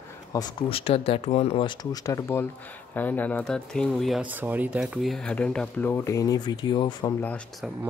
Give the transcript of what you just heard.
of 2 star. That one was 2 star ball. And another thing, we are sorry that we hadn't uploaded any video from last.